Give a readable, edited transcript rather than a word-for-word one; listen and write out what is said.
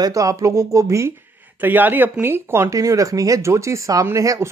है, तो आप लोगों को भी तैयारी अपनी कंटिन्यू रखनी है। जो चीज़ सामने है।